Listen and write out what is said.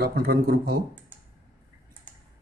आपण रन करून पाहू.